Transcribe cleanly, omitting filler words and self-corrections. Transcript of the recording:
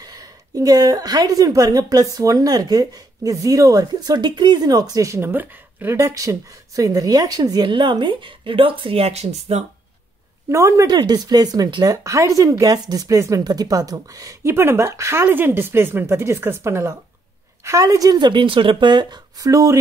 இங்கே ஹைட்ரஜன் பாருங்கள், +1 இருக்குது, இங்கே 0 இருக்குது. So decrease in oxidation number, reduction. So இந்த ரியாக்ஷன்ஸ் எல்லாமே ரிடாக்ஸ் ரியாக்ஷன்ஸ் தான். நான் மெட்டல் டிஸ்பிளேஸ்மெண்ட்டில் hydrogen case displacement பற்றி பார்த்தோம். இப்போ நம்ம ஹாலஜன் டிஸ்பிளேஸ்மெண்ட் பற்றி டிஸ்கஸ் பண்ணலாம். ஹாலஜன்ஸ் அப்படின்னு சொல்கிறப்ப ஃப்ளூரின்.